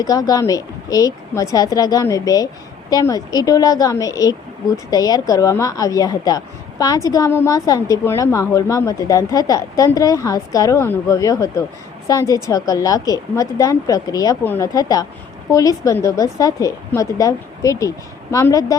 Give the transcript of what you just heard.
ગામે એક, મછાસરા ગામે બે તેમજ ઇટોલા ગામે એક બૂથ તૈયાર કરવામાં આવ્યા હતા. પાંચ ગામોમાં શાંતિપૂર્ણ માહોલમાં મતદાન થતાં તંત્રએ હાશકારો અનુભવ્યો હતો. સાંજે 6 કલાકે મતદાન પ્રક્રિયા પૂર્ણ થતાં પોલીસ બંદોબસ્ત સાથે મતદાન પેટી મામલતદાર.